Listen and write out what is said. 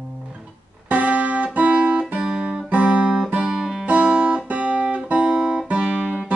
(no speech)